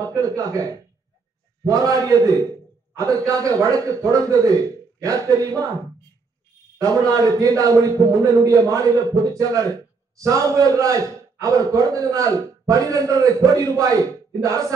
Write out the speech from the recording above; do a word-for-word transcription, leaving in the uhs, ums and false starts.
மக்களுக்காக போராடியது, அதற்காக வழக்கு தொடர்ந்தது யார் தெரியுமா? தமிழ்நாடு தீண்டா ஒழிப்பு முன்னணியுடைய மாநில பொதுச் செயலர் சாமுவேல் ராஜ். அவர் தொடர்ந்ததினால் பனிரெண்டரை கோடி ரூபாய் இந்த அரசு.